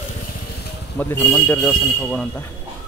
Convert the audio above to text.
ಮೊದಲು ಹನುಮಂತ ದೇವ್ರ ದೇವಸ್ಥಾನಕ್ಕೆ ಹೋಗೋಣ ಅಂತ.